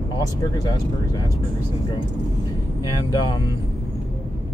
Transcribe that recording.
Asperger's syndrome. And